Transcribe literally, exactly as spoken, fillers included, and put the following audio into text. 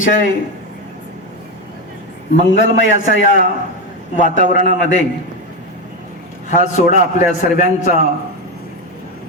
अतिशय मंगलमय असा या वातावरणामध्ये हा सोहळा आपल्या सर्वांचा.